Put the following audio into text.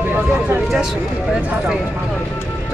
你在水里。我在咖啡。